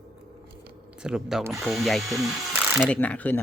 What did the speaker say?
สรุปดอกลำโพงใหญ่ขึ้นแม่เหล็กหนาขึ้นนะ